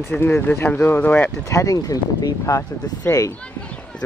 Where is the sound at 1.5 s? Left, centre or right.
Left.